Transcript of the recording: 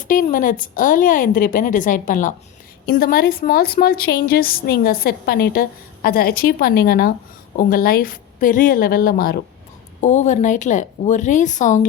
15 minutes ஏர்லியாக எந்திரிப்பேன்னு decide பண்ணலாம். இந்த மாதிரி small small changes நீங்கள் செட் பண்ணிவிட்டு அதை அச்சீவ் பண்ணிங்கன்னா உங்கள் லைஃப் பெரிய லெவலில் மாறும். ஓவர் நைட்டில் ஒரே சாங்.